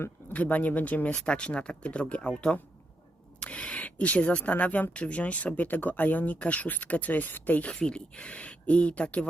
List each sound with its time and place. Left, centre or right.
0.3 s speech: left
1.1 s speech: left
3.4 s speech: left
7.7 s speech: left